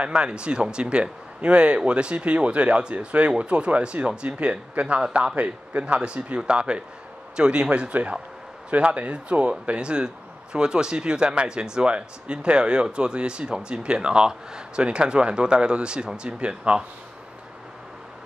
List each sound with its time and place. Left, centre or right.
0.0 s speech: right